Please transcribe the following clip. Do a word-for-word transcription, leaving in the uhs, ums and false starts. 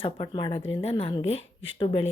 Support ಮಾಡೋದ್ರಿಂದ ನನಗೆ ಇಷ್ಟು ಬೆಳೆ.